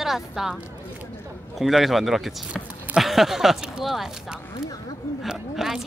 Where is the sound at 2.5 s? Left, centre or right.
Centre.